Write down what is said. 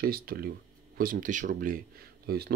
6, то ли 8 тысяч рублей. То есть, ну,